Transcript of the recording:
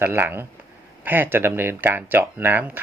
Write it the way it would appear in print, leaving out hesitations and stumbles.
สันหลัง แพทย์จะดำเนินการเจาะน้ำไ